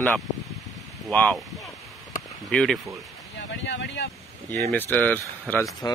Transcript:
Up, wow, beautiful. ये mister Rajasthan.